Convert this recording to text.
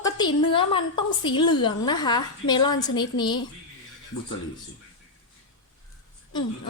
กติเนื้อมันต้องสีเหลืองนะคะ เมลอนชนิดนี้ Butta lì, sì. อืม